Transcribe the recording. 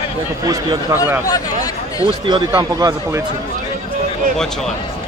Rekao pusti i odi tamo gledat. Pusti i odi tam pogledat za policiju. Počelo je.